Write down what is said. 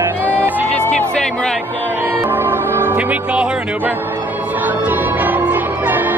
She just keeps saying Mariah Carey. Can we call her an Uber?